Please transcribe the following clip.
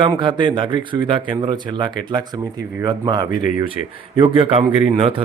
ગામ ખાતે નાગરિક સુવિધા કેન્દ્ર છેલ્લા કેટલાક સમયથી વિવાદમાં આવી રહ્યું છે. યોગ્ય કામગીરી ન થતા.